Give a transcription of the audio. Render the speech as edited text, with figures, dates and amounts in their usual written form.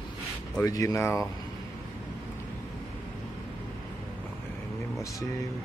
Original. Ini masih.